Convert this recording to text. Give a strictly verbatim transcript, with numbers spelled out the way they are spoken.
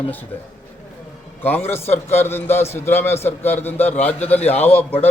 ಇದೆ. ಕಾಂಗ್ರೆಸ್ ಸರ್ಕಾರದಿಂದ, ಸಿದ್ದರಾಮಯ್ಯ ಸರ್ಕಾರದಿಂದ ರಾಜ್ಯದಲ್ಲಿ ಯಾವ ಬಡ.